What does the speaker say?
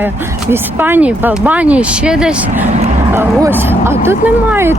В Іспанії, в Албанії, ще десь. Ось, а тут немає.